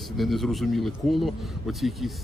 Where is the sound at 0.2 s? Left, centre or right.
Centre.